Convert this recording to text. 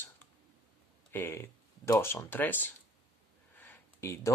2 son 3 y 2.